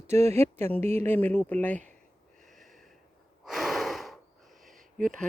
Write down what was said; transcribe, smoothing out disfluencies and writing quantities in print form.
เจอเห็ดอย่างดีเลย ไม่รู้เป็นไร หยุดหาย